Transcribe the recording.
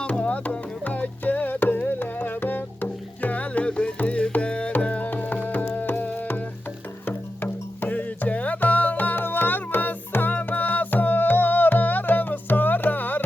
Adını da bilemem gelip gidene. Yüce dağlar var mı sana sorarım sorarım.